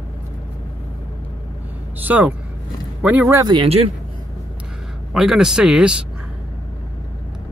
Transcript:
So when you rev the engine, what you're going to see is